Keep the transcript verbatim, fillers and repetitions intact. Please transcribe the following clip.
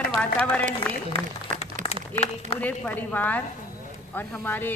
वातावरण में एक पूरे परिवार और हमारे।